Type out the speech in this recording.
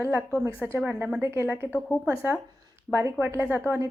लागतो. मिक्सरच्या भांड्यामध्ये केला की तो खूप असा बारीक वाटला जातो आणि.